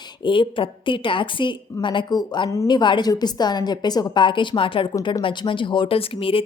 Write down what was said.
ప్రతి ట్యాక్సీ మనకు అన్నీ వాడే చూపిస్తానని చెప్పేసి ఒక ప్యాకేజ్ మాట్లాడుకుంటాడు. మంచి మంచి హోటల్స్కి మీరే.